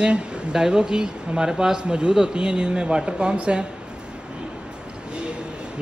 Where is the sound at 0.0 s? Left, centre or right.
Centre.